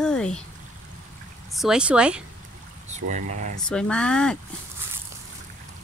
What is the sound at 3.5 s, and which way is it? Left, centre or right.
Speech, centre.